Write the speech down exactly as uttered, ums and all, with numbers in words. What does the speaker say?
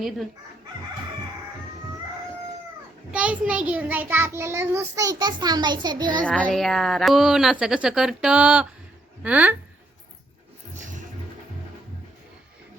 इथून? काहीच नाही घेऊन जायचं आपल्याला, नुसतं इथंच थांबायचं दिवसभर. अरे यार, कोण असं कसं करतो? हा.